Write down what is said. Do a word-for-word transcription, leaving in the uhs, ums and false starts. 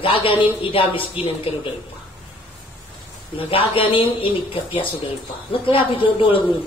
Gaganin ida miskinan kanu dalpa. Nagaganin ini kapya su dalpa. Naklabi do do.